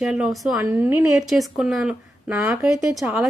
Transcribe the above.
So అన్నీ నేర్చేసుకున్నాను. నాకైతే చాలా.